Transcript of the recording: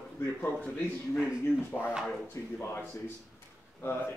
The approach that is really used by IoT devices.